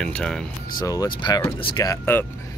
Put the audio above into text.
Ton. So let's power this guy up.